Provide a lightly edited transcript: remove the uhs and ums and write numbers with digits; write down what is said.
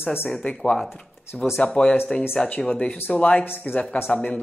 64. Se você apoia esta iniciativa, deixe o seu like. Se quiser ficar sabendo